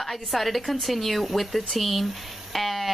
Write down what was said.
I decided to continue with the team, and